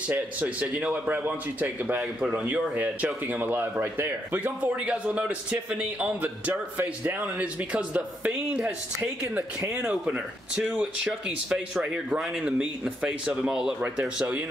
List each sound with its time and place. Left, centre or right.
0.1 s speech: centre
2.0 s speech: centre